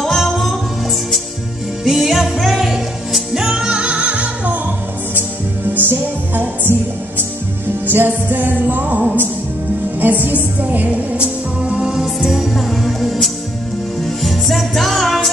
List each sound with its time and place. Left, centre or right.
0.0 s music: centre
1.9 s music: centre
3.4 s music: right
5.8 s music: right
7.8 s music: right
8.1 s music: right
11.6 s music: right
11.9 s music: centre